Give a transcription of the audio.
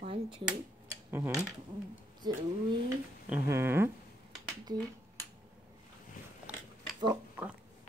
1, 2, 3, 3, 4.